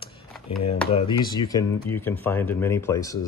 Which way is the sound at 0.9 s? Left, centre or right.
Centre.